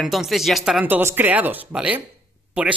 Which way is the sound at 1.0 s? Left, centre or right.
Right.